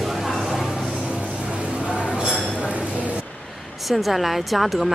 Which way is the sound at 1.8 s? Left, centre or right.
Right.